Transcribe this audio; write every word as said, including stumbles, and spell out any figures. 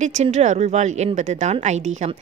சென்று அருள்வாள் என்பதுதான் ஐதீகம்.